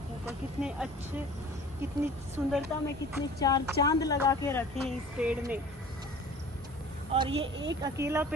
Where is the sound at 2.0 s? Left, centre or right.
Centre.